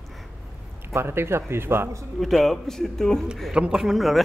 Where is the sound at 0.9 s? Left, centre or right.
Right.